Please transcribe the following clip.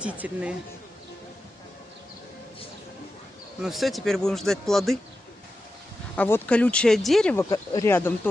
Растительные. Ну все, теперь будем ждать плоды. А вот колючее дерево рядом.